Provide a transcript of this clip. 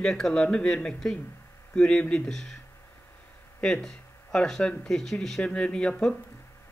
Plakalarını vermekte görevlidir. Evet, araçların tescil işlemlerini yapıp.